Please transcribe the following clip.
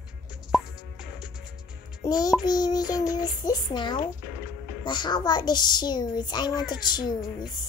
Maybe we can use this now. But how about the shoes? I want to choose.